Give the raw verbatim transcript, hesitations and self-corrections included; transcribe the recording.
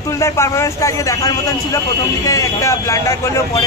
তুলদার পারফরমেন্সটা আজকে দেখার মতন ছিল। প্রথম দিকে একটা ব্লান্ডার করলেও পরে।